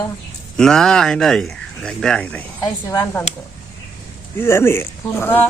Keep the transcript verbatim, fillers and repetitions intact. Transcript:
না, আহি নাই, একদম আহি নাই। আইসি বান ফান তো। কি জানি। ফোন।